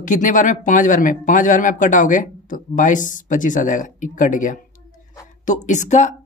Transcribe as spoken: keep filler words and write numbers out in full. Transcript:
कितने बार में, पांच बार में, पांच बार में आप कटाओगे तो बाईस पच्चीस आ जाएगा, एक कट गया। तो इसका।